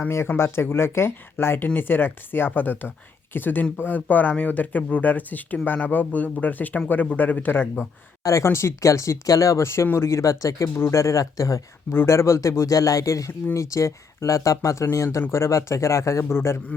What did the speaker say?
আমি এখন বাচ্চাগুলোকে লাইটের নিচে রাখতেছি আপাতত। কিছুদিন পর আমি ওদেরকে ব্রুডার সিস্টেম বানাবো, ব্রুডার সিস্টেম করে ব্রুডারের ভিতর রাখবো। আর এখন শীতকাল, শীতকালে অবশ্যই মুরগির বাচ্চাকে ব্রুডারে রাখতে হয়। ব্রুডার বলতে বোঝায় লাইটের নিচে তাপমাত্রা নিয়ন্ত্রণ করে বাচ্চাকে রাখাকে ব্রুডার।